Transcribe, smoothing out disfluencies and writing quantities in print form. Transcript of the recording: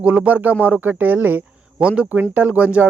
ಗುಲ್ಬರ್ಗ ಮಾರುಕಟ್ಟೆಯಲ್ಲಿ ಒಂದು ಕ್ವಿಂಟಲ್ ಗೊಂಜಾಳ.